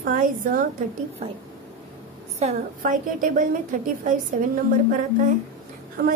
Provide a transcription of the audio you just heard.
5 35। 5 के टेबल में 35 7 नंबर पर आता है। हमारी।